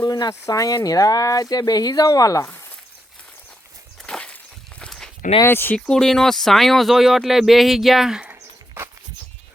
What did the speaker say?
ના સાયે નિરાતે બેસી જાવ વાલા. અને શીકુડીનો સાયો જોયો એટલે બેસી ગયા.